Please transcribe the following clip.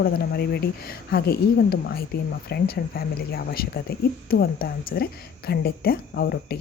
ಕೊಡೋದನ್ನು ಮರಿಬೇಡಿ. ಹಾಗೆ ಈ ಒಂದು ಮಾಹಿತಿ ನಿಮ್ಮ ಫ್ರೆಂಡ್ಸ್ ಆ್ಯಂಡ್ ಫ್ಯಾಮಿಲಿಗೆ ಅವಶ್ಯಕತೆ ಇತ್ತು ಅಂತ ಅನಿಸಿದ್ರೆ ಖಂಡಿತ ಅವರೊಟ್ಟಿಗೆ.